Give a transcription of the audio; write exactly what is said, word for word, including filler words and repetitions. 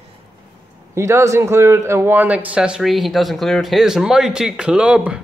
He does include a one accessory. He does include his mighty club.